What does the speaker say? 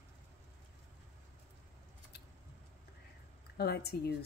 I like to use